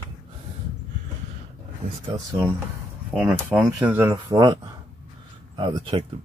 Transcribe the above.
It's got some Formantfunctions in the front. I have to check the